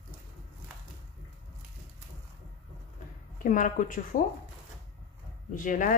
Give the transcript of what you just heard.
كما راكم تشوفوا يجي على.